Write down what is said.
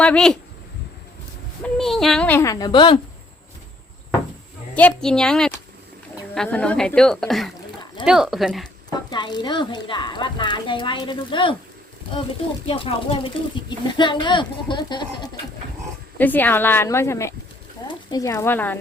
มาพี่ มันมีหยังในหันน่ะเบิ้ง เก็บกินหยังน่ะ เอาขนมให้ตู้ ตู้เพิ่นน่ะ ขอบใจเด้อให้ด่าวัดนานใจไว้เด้อลูกเด้อ เออไปตู้เกี่ยวเขาเมื่อยไปตู้สิกินนางเด้อ จะสิเอาลานบ่ใช่ไหม จะสิเอาว่าลาน